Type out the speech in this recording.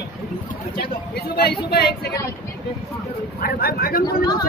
ईसु भाई एक सेकंड। अरे भाई मैडम।